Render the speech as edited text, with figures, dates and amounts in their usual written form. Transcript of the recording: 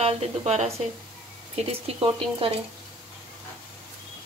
डाल दें दोबारा से, फिर इसकी कोटिंग करें।